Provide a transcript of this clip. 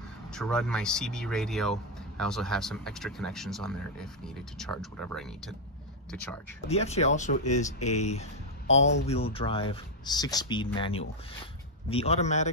To run my CB radio. I also have some extra connections on there if needed to charge whatever I need to charge. The FJ also is a all-wheel drive 6-speed manual. The automatic